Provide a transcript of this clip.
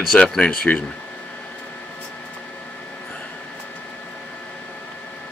This afternoon, excuse me.